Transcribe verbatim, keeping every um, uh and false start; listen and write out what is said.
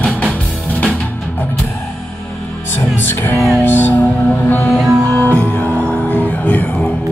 A kde jsem Scapes? I já, jo.